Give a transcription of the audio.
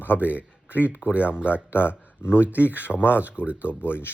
ভাবে ট্রিট করে আমরা একটা নৈতিক সমাজ গড়ে তুলব।